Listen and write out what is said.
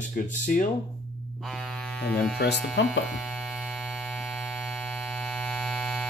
Good seal, and then press the pump button.